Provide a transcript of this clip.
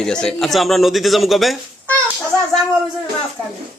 ঠিক আছে। আচ্ছা, আমরা নদীতে যাবো কবে?